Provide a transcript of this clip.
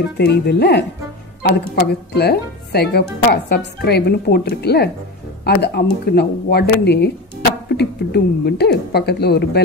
தெரியுதுல்ல, அதுக்கு பக்கத்தில் செகப்பா சப்ஸ்கிரைப்னு போட்டிருக்குல்ல, அது அமுக்குன உடனே டப்பு டிப்பு டும்முன்ட்டு பக்கத்தில் ஒரு பெல்.